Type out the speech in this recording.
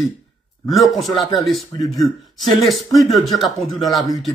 Le consolateur, l'Esprit de Dieu. C'est l'Esprit de Dieu qui a conduit dans la vérité.